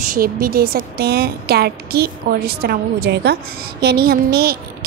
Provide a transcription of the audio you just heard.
Shape भी दे सकते हैं कैट की और इस तरह वो हो जाएगा। यानी हमने।